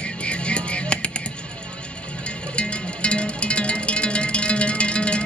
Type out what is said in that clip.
(no speech)